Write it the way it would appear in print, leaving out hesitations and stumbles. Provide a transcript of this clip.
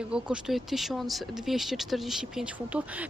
Kosztuje 1245 funtów.